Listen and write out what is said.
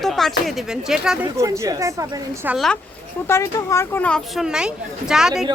তো পাঠিয়ে দিবেন, যেটা দেখছেন সেটাই পাবেন ইনশাল্লাহ। প্রতারিত হওয়ার কোনো অপশন নাই, যা দেখবেন।